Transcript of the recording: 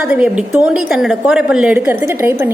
அப்படி தோண்டி தன்னோட கோரைப்பல்ல எடுக்கிறதுக்கு ட்ரை பண்ணி.